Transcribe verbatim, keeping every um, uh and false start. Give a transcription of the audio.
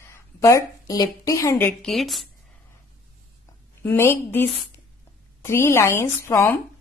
But left-handed kids make these three lines from.